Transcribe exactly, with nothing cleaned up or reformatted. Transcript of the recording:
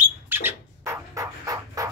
(no speech)